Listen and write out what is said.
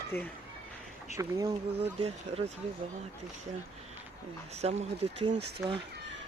Щоб їм було де розвиватися з самого дитинства.